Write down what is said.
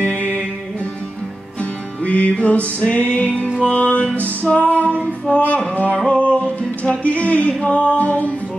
We will sing one song for our old Kentucky home.